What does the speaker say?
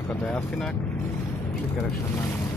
A delfinek sikeresen nem.